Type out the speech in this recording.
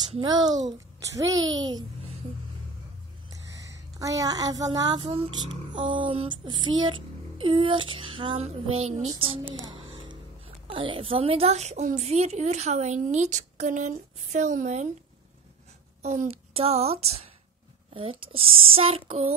0, 2. Ah ja, en vanavond om 4 uur gaan wij niet. Allee, vanmiddag om 4 uur gaan wij niet kunnen filmen, omdat het Serco.